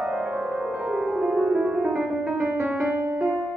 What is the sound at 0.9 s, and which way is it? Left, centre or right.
Piano, centre.